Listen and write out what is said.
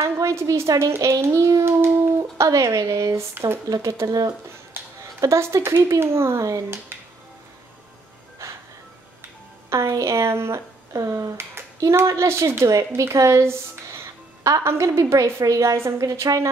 I'm going to be starting a new... Oh, there it is. Don't look at the little... But that's the creepy one. I am... You know what? Let's just do it because I'm going to be brave for you guys. I'm going to try not.